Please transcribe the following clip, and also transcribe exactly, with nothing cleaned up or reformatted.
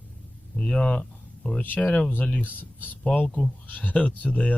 Я повечеряв, заліз в спалку. Ще отсюди я.